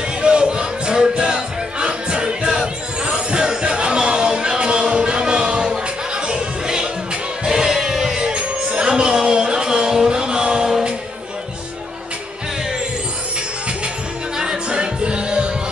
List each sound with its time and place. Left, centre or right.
0.2 s music: right
14.4 s music: centre